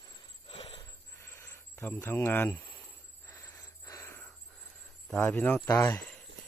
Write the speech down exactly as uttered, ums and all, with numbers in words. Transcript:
ทำทั้งงาน ตายพี่น้องตาย